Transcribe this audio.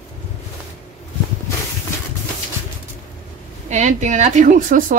And tingnan natin kung suswak.